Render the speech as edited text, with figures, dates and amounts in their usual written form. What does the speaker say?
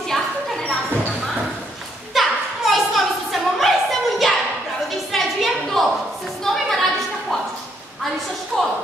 Jastuka ne rasteram, a? Da, moji snovi su samo moji, samo ja imam pravo da ih sređujem. Dobro, sa snovima radi šta hoćeš, ali sa školom.